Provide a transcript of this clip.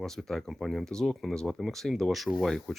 Вас вітає компанія МТЗОК. Мене звати Максим. До вашої уваги хочу